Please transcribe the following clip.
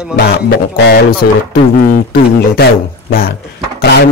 បាទ បុកកលឺសូរទូងទូងអញ្ចឹងទៅ។ បាទ ក្រោយ។